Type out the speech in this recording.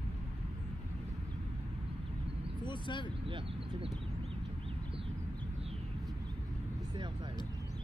4-7. Yeah, it's okay. Just stay outside.